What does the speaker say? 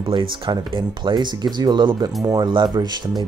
Blades kind of in place. It gives you a little bit more leverage to maybe